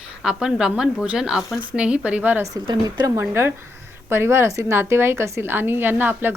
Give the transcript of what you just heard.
आपण ब्राह्मण भोजन आपण स्नेही परिवार असतील तर मित्रमंडळ परिवार असतील, नातेवाईक असतील आणि यांना आपल्या.